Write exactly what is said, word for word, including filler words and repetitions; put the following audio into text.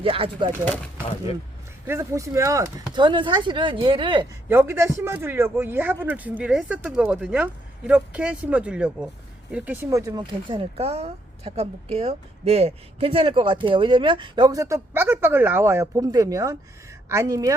이제 아주 가죠. 아, 예. 음. 그래서 보시면 저는 사실은 얘를 여기다 심어주려고 이 화분을 준비를 했었던 거거든요. 이렇게 심어주려고. 이렇게 심어주면 괜찮을까? 잠깐 볼게요. 네, 괜찮을 것 같아요. 왜냐면 여기서 또 빠글빠글 나와요. 봄 되면. 아니면.